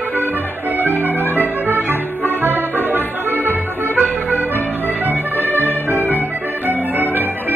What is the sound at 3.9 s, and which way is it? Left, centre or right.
Accordion, right.